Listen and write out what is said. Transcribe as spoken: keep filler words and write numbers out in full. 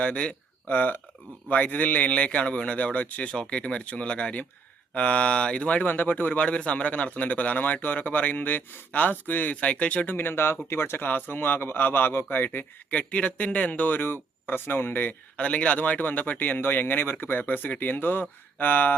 അതായത് ആ, വൈദ്യുതി ലൈനിലേക്കാണ് വീണത്, അവിടെ വെച്ച് ഷോക്കേറ്റ് മരിച്ചു എന്നുള്ള കാര്യം. ആ, ഇതുമായിട്ട് ബന്ധപ്പെട്ട് ഒരുപാട് പേര് സമരമൊക്കെ നടത്തുന്നുണ്ട്. പ്രധാനമായിട്ടും അവരൊക്കെ പറയുന്നത് ആ സ്കൂ- സൈക്കിൾ ഷെഡും പിന്നെന്താ ആ കുട്ടി പഠിച്ച ക്ലാസ് റൂമും ആ ആ ഭാഗമൊക്കെ ആയിട്ട് കെട്ടിടത്തിന്റെ എന്തോ ഒരു പ്രശ്നമുണ്ട്, അതല്ലെങ്കിൽ അതുമായിട്ട് ബന്ധപ്പെട്ട് എന്തോ എങ്ങനെ ഇവർക്ക് പേപ്പേഴ്സ് കിട്ടി, എന്തോ ആ,